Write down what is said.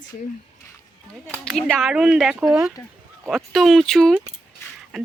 কি দারুণ দেখো, কত উঁচু।